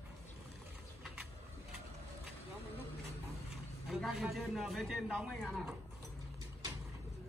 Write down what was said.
Anh các bên trên đóng anh ạ nào.